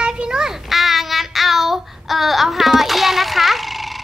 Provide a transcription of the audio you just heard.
พี่นุ่น งั้นเอา Hawaiian นะคะ